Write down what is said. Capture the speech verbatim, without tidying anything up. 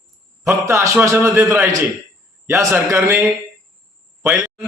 फक्त आश्वासनं देत राहायचे. या सरकारने पहिल्यांदा.